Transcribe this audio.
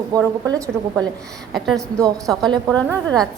বড় গোপালে, ছোটো গোপালে, একটা সকালে পরানো, একটা রাত্রে।